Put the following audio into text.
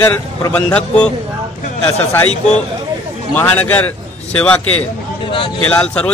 प्रबंधक को, एसएसआई को, महानगर सेवा के लाल सरोज।